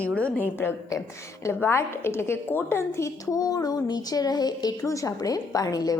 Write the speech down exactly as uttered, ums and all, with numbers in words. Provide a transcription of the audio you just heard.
દીવડો નહીં પ્રગટે. એટલે વાટ એટલે કે કોટનથી થોડું નીચે રહે એટલું જ આપણે પાણી લેવાનું.